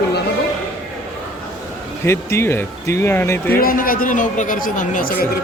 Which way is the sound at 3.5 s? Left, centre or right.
Left.